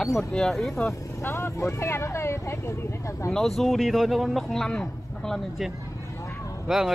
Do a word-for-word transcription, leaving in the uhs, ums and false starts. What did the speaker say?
Một ít thôi. Một Nó xe nó thế kiểu gì nó chả nó du đi thôi, nó nó không lăn, nó không lăn lên trên. Vâng.